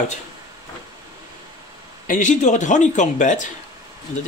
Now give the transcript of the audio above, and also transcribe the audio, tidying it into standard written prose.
Uit. En je ziet door het honeycomb bed, want het